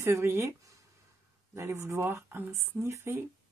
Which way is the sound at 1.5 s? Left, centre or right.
Right.